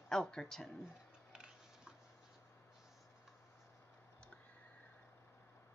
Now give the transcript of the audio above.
Elkerton.